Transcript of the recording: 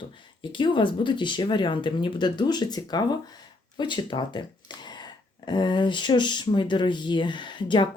Які у вас будуть іще варіанти? Мені буде дуже цікаво почитати. Що ж, мої дорогі, дякую.